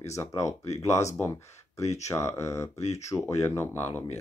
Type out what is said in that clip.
I zapravo glazbom priča priču o jednom malom mjestu.